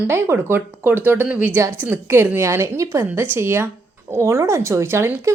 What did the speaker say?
കൊടുത്തോട്ടെന്ന് വിചാരിച്ച് നിൽക്കായിരുന്നു ഞാൻ. ഇനിയിപ്പോൾ എന്താ ചെയ്യുക? ഓളോടാണ് ചോദിച്ചാൽ എനിക്ക്.